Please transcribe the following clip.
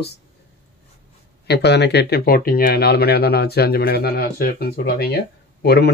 இப்போ தானே கேட்டு போட்டீங்க, 4 மணி நேரம் தானே ஆச்சு, 5 மணி நேரம் தானே ஆச்சு அப்படின்னு சொல்லாதீங்க. 1 மணி.